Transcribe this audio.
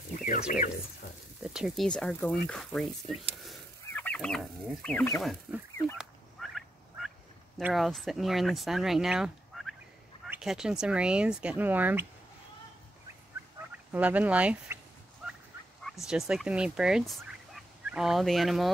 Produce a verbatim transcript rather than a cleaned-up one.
Look at those rays. The turkeys are going crazy. Come on, you guys can't. Come on. They're all sitting here in the sun right now, catching some rays, getting warm, loving life. It's just like the meat birds. All the animals.